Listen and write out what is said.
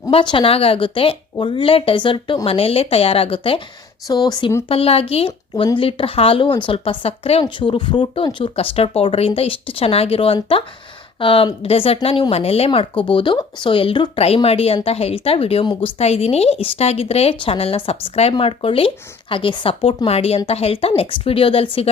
ತುಂಬ ಚೆನ್ನಾಗಾಗುತ್ತೆ. ಒಳ್ಳೆ ಡೆಸರ್ಟು ಮನೆಯಲ್ಲೇ ತಯಾರಾಗುತ್ತೆ. ಸೊ ಸಿಂಪಲ್ಲಾಗಿ 1 ಲೀಟ್ರ್ ಹಾಲು, ಒಂದು ಸ್ವಲ್ಪ ಸಕ್ಕರೆ, ಒಂಚೂರು ಫ್ರೂಟು, ಒಂಚೂರು ಕಸ್ಟರ್ಡ್ ಪೌಡ್ರಿಂದ ಇಷ್ಟು ಚೆನ್ನಾಗಿರುವಂಥ ಡೆಸರ್ಟ್ನ ನೀವು ಮನೆಯಲ್ಲೇ ಮಾಡ್ಕೋಬೋದು. ಸೊ ಎಲ್ಲರೂ ಟ್ರೈ ಮಾಡಿ ಅಂತ ಹೇಳ್ತಾ ವಿಡಿಯೋ ಮುಗಿಸ್ತಾ ಇದ್ದೀನಿ. ಇಷ್ಟ ಆಗಿದ್ದರೆ ಚಾನಲ್ನ ಸಬ್ಸ್ಕ್ರೈಬ್ ಮಾಡ್ಕೊಳ್ಳಿ, ಹಾಗೆ ಸಪೋರ್ಟ್ ಮಾಡಿ ಅಂತ ಹೇಳ್ತಾ ನೆಕ್ಸ್ಟ್ ವಿಡಿಯೋದಲ್ಲಿ ಸಿಗೋಣ.